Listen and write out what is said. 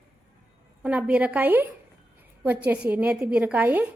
మన బీరకాయ వచ్చేసి నేతి బీరకాయ.